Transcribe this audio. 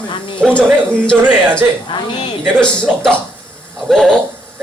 아멘. 도전에 응전을 해야지. 아멘. 이대로 있을 수는 없다 하고.